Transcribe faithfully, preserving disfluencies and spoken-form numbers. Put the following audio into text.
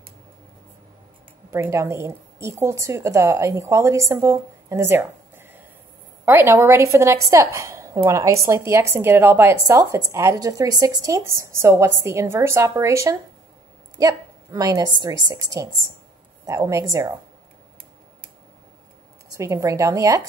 Bring down the equal to the inequality symbol and the zero. All right, now we're ready for the next step. We want to isolate the x and get it all by itself. It's added to three sixteenths. So what's the inverse operation? Yep, minus three sixteenths. That will make zero. So we can bring down the x.